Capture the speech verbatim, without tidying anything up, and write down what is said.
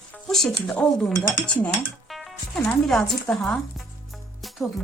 Bu şekilde olduğunda içine hemen birazcık daha tozunu.